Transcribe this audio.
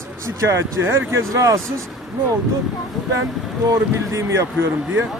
Şikayetçi, herkes rahatsız. Ne oldu? Ben doğru bildiğimi yapıyorum diye.